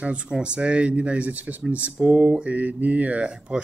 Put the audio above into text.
Du conseil, ni dans les édifices municipaux et ni